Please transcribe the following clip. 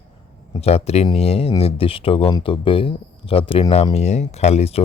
যাত্রী নিয়ে নির্দিষ্ট গন্তব্যে যাত্রী নামিয়ে খালি।